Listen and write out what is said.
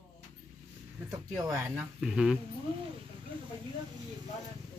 มันต้องเปรี้ยวหวานเนาะ อือหือ